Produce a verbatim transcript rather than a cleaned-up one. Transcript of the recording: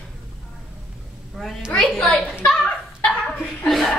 Right Green light.